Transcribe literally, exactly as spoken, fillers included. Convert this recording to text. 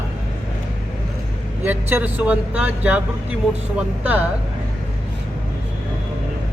ಎಚ್ಚರಿಸುವಂಥ, ಜಾಗೃತಿ ಮೂಡಿಸುವಂಥ.